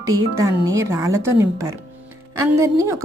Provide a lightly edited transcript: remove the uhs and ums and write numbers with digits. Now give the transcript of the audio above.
దాన్ని రాళ్లతో నింపారు. అందరినీ ఒక